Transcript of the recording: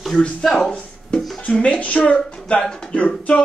Yourselves to make sure that your